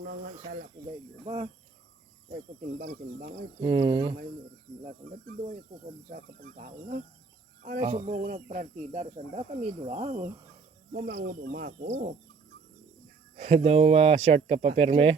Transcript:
Nga isa la ko gay ba. Way ko timbang-timbang ay. May sila sanda, ti duwa ko kabsa ka pagkaon na. Anay subong nagpartida ro sanda, kami dulang. Mamangod uma ko. Daw ma-short ka pa pirmi.